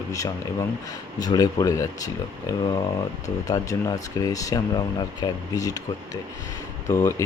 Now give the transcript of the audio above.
ভীষণ এবং ঝরে পড়ে যাচ্ছিল। এবং তো তার জন্য আজকে এসেছি আমরা ওনার ক্ষেত ভিজিট করতে। তো।